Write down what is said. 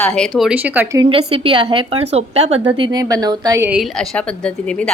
आहे. थोडीशी कठीण रेसिपी आहे, पण सोप्या पद्धतीने बनवता येईल अशा पद्धतीने मी.